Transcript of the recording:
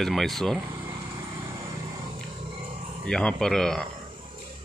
मैसूर। यहाँ पर।